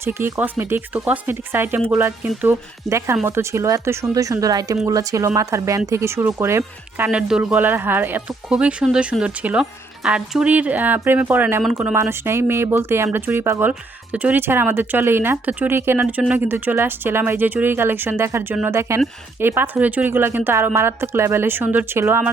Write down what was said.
কি কসমেটিক্স। তো কসমেটিক্স আইটেমগুলো কিন্তু দেখার মতো ছিল, এত সুন্দর সুন্দর আইটেমগুলো ছিল, মাথার ব্যান্ড থেকে শুরু করে কানের দুল, গলার হার, এত খুবই সুন্দর সুন্দর ছিল। আর চুড়ির প্রেমে পড়ে না এমন কোনো মানুষ নেই, মেয়ে বলতেই আমরা চুড়ি পাগল, তো চুড়ি ছাড়া আমাদের চলেই না। তো চুড়ি কেনার জন্য কিন্তু চলে আসছিলাম এই যে চুড়ির কালেকশন দেখার জন্য। দেখেন এই পাথরের চুড়িগুলো কিন্তু আরও মারাত্মক লেভেলের সুন্দর ছিল। আমার।